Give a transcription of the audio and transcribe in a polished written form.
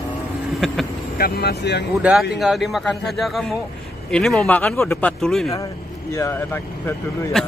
Kan Mas yang udah tinggal dimakan saja kamu. Ini mau makan kok debat dulu ini. Iya, enak dulu ya.